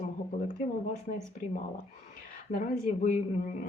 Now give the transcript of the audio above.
Мого колективу вас не сприймала. Наразі ви.